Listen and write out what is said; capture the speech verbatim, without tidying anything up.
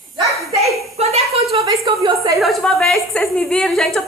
Já tem? Quando é que foi a última vez que eu vi vocês? A última vez que vocês me viram, gente, eu